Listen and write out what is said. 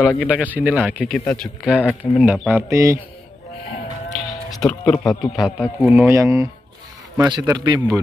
Kalau kita ke sini lagi, kita juga akan mendapati struktur batu bata kuno yang masih tertimbun.